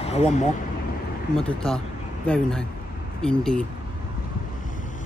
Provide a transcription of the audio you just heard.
One more. Mudita, very nice indeed.